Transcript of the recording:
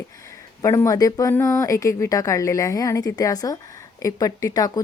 पण मध्ये पण एक एक विटा काढलेल्या आहे आणि तिथे असं एक पट्टी टाकून.